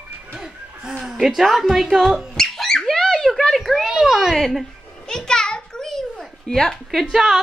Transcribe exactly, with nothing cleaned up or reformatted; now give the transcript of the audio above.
Good job, Michael. Yeah, you got a green one. You got a green one. Yep, good job.